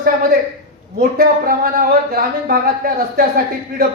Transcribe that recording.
वर्षामध्ये मोठ्या प्रमाणावर ग्रामीण भागातल्या रस्त्यासाठी.